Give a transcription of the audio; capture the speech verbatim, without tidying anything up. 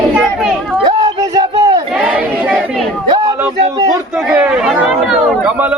కమలం గుర్తుకే కమలం.